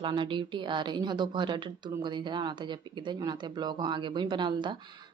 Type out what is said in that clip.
ᱪᱟᱞᱟᱣᱱᱟ ᱰᱤᱭᱩᱴᱤ, ᱟᱨ ᱤᱧ ᱦᱚᱸ ᱫᱚᱯᱚᱦᱚᱨ ᱨᱮ ᱟᱹᱰᱤ ᱛᱩᱲᱩᱢ ᱠᱟᱹᱫᱤᱧ ᱛᱟᱦᱮᱱᱟ, ᱚᱱᱟᱛᱮ ᱡᱟᱹᱯᱤᱫ ᱠᱤᱫᱟᱹᱧ᱾ ᱚᱱᱟᱛᱮ ᱵᱞᱚᱜ ᱦᱚᱸ ᱟᱜᱮ ᱵᱟᱹᱧ ᱵᱮᱱᱟᱣ ᱞᱮᱫᱟ᱾